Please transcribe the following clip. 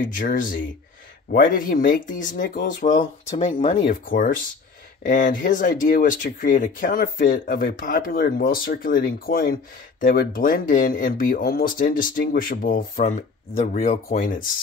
Jersey. Why did he make these nickels? Well, to make money, of course. And his idea was to create a counterfeit of a popular and well-circulating coin that would blend in and be almost indistinguishable from the real coin itself.